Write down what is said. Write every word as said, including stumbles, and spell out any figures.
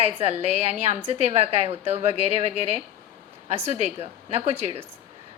काय चाललंय आणि आमचं तेव्हा काय होतं वगैरे वगैरे. असू दे ग, नको चिडूस.